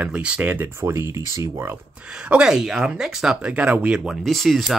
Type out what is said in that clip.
Standard for the EDC world. Okay, next up, I got a weird one. This is